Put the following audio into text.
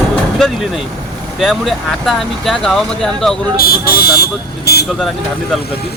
सुविधा दिली नाही. त्यामुळे आता आम्ही ज्या गावामध्ये आमचं अगरवाडी पुनर्वसन झालं होतं चिखलदरा आणि धारणी तालुक्यातील.